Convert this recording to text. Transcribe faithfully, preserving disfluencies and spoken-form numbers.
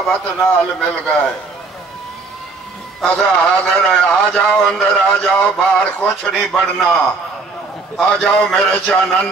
वत नाल मिल गए। असा हाजिर है, आ जाओ अंदर आ जाओ, बाहर कुछ नहीं बढ़ना, आ जाओ मेरे चानन।